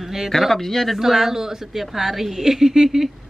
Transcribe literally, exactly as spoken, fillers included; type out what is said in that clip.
Ya, Karena P U B G-nya ada dua. Selalu setiap hari.